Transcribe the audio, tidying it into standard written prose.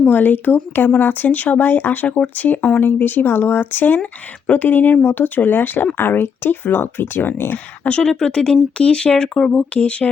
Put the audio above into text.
আলাইকুম, কেমন আছেন সবাই? আশা করছি অনেক বেশি ভালো আছেন। প্রতিদিনের মতো চলে আসলাম আরও একটি ভ্লগ ভিডিও নিয়ে। আসলে প্রতিদিন কি শেয়ার করব, কি শেয়ার